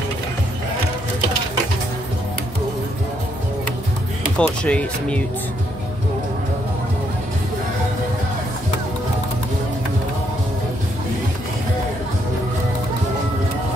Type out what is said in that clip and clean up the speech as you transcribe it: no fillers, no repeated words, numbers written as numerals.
Unfortunately, it's mute.